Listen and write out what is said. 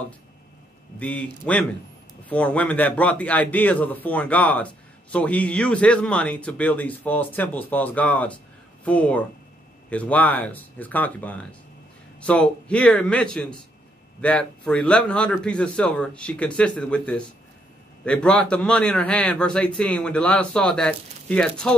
The women, the foreign women that brought the ideas of the foreign gods. So he used his money to build these false temples, false gods for his wives, his concubines. So here it mentions that for 1,100 pieces of silver, she consisted with this. They brought the money in her hand, verse 18, when Delilah saw that he had told